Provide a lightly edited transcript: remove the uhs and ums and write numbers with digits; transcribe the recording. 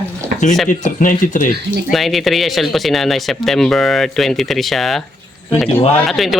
23, 93. 93 years old po si nanay. September 23 siya. 21. Ah, 21.